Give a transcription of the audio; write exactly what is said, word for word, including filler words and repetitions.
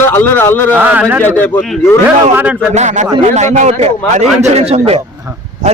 అల్లరి అల్లరి పంచాయతీ అయిపోతుంది. ఎవరైనా మాట్లాడండి. నా, నరసింహ అన్న, ఇంకా ఒకటి అది ఇన్సూరెన్స్ ఉంది.